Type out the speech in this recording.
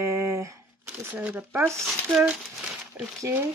Het is de pasta. Oké.